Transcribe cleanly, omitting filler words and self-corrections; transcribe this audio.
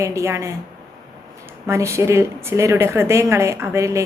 വേണ്ടിയാണ് മനുഷ്യരിൽ ചിലരുടെ ഹൃദയങ്ങളെ അവരിലേക്ക്.